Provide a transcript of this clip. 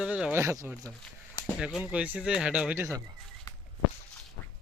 যাবে, সবাই আসপট যাবে। এখন কইছি যে হেডা হইতে চালা।